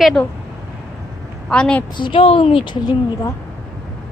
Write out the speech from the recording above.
안에 부저음이 들립니다.